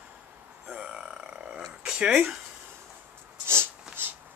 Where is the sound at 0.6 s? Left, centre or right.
Centre.